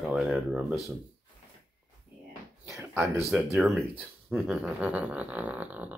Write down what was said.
All that Andrew, I miss him. Yeah. I miss that deer meat.